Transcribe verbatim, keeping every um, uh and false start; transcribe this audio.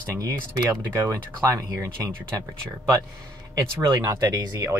You used to be able to go into climate here and change your temperature, but it's really not that easy. All